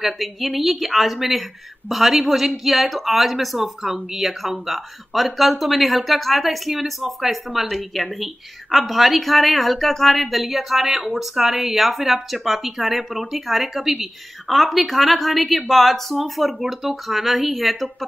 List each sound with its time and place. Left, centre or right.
0.0 s speech: centre